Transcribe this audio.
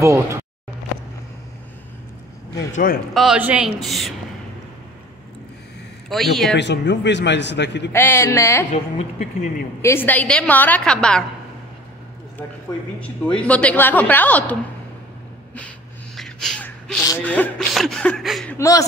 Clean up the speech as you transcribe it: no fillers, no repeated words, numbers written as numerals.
Volto. Gente, olha. Ó, gente. Olha. Meu compensou mil vezes mais esse daqui do que o É, né? Esse ovo muito pequenininho. Esse daí demora a acabar. Esse daqui foi 22. Vou ter que ir lá comprar outro. Como é que é? Moça,